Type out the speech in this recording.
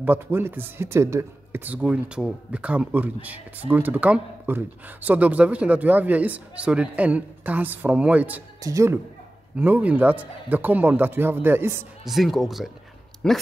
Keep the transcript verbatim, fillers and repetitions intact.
But when it is heated, it is going to become orange. It is going to become orange. So the observation that we have here is solid N turns from white to yellow, knowing that the compound that we have there is zinc oxide. Next.